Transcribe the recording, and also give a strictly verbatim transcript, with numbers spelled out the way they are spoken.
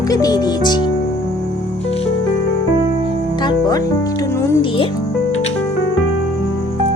দিয়ে দিয়েছি। তারপর একটু নুন দিয়ে।